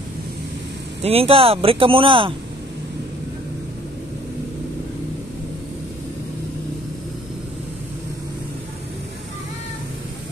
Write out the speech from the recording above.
Tingin ka, break ka muna.